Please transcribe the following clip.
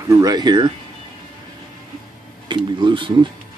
Screw right here can be loosened.